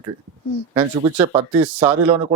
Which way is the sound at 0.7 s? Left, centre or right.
Centre.